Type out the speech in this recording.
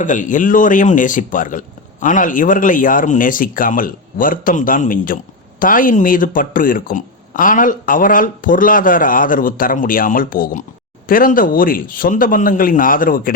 இவர்கள் எல்லோரையும் நேசிப்பார்கள். ஆனால் இவர்களை யாரும் நேசிக்காமல் வருத்தம்தான் மிஞ்சும். தாயின் மீது பற்று இருக்கும். ஆனால் அவரால் பொருளாதார ஆதரவு தர முடியாமல் போகும். பிறந்த ஊரில் சொந்த பந்தங்களின் ஆதரவு.